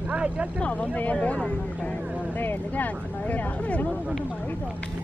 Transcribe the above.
No, va bene, va bene, grazie Maria. Sono con tuo marito.